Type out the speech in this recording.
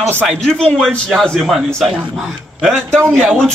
Outside, even when she has a man inside. Eh? Tell me, I want.